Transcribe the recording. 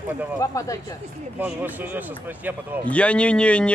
Два подача. Я не.